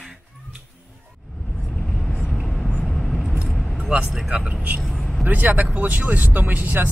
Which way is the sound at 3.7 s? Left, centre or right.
Right.